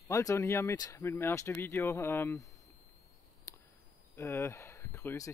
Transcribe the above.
Also und hiermit mit dem ersten Video grüße.